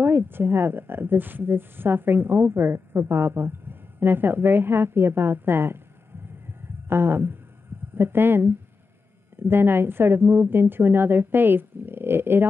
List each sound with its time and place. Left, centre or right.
0.0 s a woman's voice: right
6.4 s a sound: right
7.9 s a woman's voice: right